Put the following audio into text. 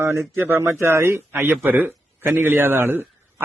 நித்திய பிரம்மச்சாரி ஐயப்பரு, கன்னி கழியாத ஆளு.